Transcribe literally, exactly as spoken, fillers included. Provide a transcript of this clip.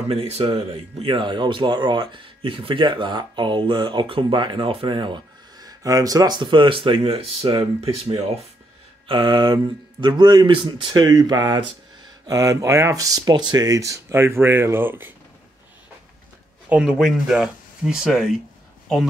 Minutes early. You know, I was like, right, you can forget that. I'll uh, I'll come back in half an hour. Um, so that's the first thing that's um, pissed me off. Um, the room isn't too bad. Um, I have spotted over here, look, on the window. Can you see? On